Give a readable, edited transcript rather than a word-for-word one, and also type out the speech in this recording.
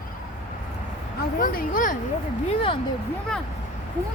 아, 그런데 이거는 이렇게 밀면 안 돼요. 밀면.